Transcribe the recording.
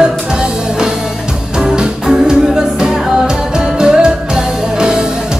Üldözze a levegőt veled.